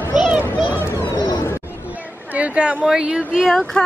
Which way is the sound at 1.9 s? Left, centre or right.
Centre.